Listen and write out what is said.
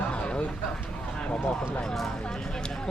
หาแล้ว ขอบอกคนไหนมา